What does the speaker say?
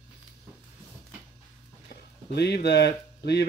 Leave that, leave.